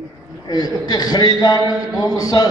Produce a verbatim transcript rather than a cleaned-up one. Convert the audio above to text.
Xaridoring bo'lmasa.